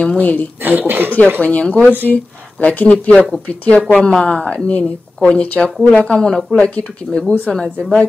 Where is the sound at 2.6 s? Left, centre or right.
Left.